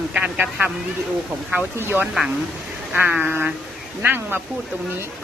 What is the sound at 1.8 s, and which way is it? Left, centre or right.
Speech, right.